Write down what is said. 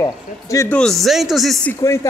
De 250